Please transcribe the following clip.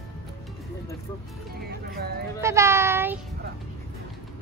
Bye bye.